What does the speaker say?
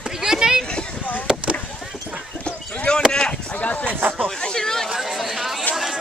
Are you good, Nate? Who's going next? I got this. I should really.